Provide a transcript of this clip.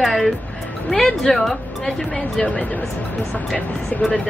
Medyo, medyo, medyo, medyo masakit. Kasi siguro.